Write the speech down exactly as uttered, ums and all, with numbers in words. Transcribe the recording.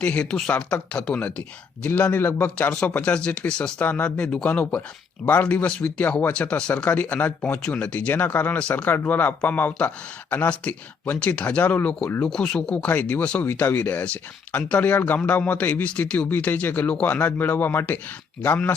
તે હેતુ સાર્થક થતો નથી. જિલ્લાની લગભગ ચારસો પચાસ જેટલી સસ્તા અનાજની દુકાનો પર બાર દિવસ વીત્યા હોવા છતાં સરકારી અનાજ પહોંચ્યું નથી, જેના કારણે સરકાર દ્વારા આપવામાં આવતા અનાજથી વંચિત હજારો લોકો લુખું સૂકું ખાઈ દિવસો વિતાવી રહ્યા છે. અંતરિયાળ ગામડાઓમાં તો એવી સ્થિતિ ઊભી થઈ છે કે લોકો અનાજ મેળવવા માટે ગામના